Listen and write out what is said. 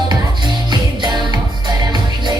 І дамо переможний.